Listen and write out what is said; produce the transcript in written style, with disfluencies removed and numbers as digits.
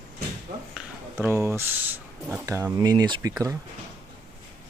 Terus ada mini speaker.